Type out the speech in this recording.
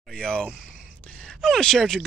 Y'all, I want to share with you